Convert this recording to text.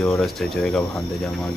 جو رستے چ ہوئے گا وکھاندے جاواں گے۔